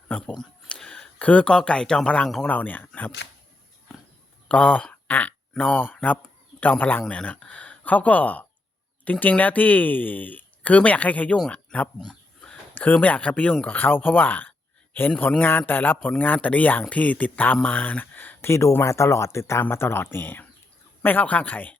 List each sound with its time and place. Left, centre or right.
0.8 s a sound: centre
1.2 s speech: left
2.5 s speech: left
4.4 s speech: left
11.9 s dog: centre
12.7 s speech: left
13.7 s speech: left
18.4 s speech: left
18.9 s speech: left
21.0 s speech: left